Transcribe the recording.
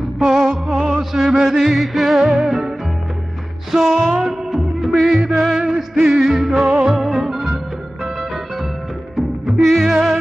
Ojos, me dije, son mi destino. Y